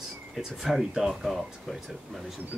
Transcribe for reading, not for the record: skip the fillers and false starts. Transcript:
It's a very dark art, quota management.